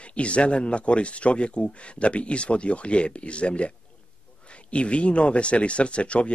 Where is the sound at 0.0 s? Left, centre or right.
Left.